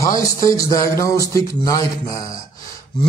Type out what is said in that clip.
High-stakes diagnostic nightmare.